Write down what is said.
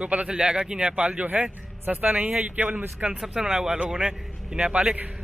तो पता चल जाएगा कि नेपाल जो है सस्ता नहीं है। ये केवल मिसकंसेप्शन बनाया हुआ है लोगों ने कि नेपाल एक